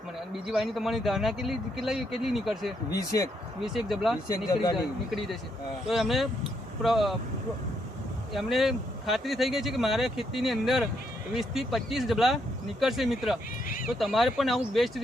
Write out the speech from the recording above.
મને અને બીજી વાયની તમારી ધારણા કેટલી કેટલી કેટલી નીકળશે? 20એક. 20એક જબલા. 20એક જબલા નીકળી જશે. હા. તો એમણે ખાતરી થઈ ગઈ છે કે મારે ખેતીની અંદર 20થી 25 જબલા નીકળશે મિત્ર. તો તમારે પણ આવું બેસ્ટ.